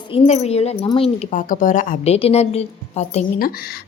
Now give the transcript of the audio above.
இந்த வீடியோவில் நம்ம இன்றைக்கி பார்க்க போகிற அப்டேட் என்ன பார்த்தீங்கன்னா,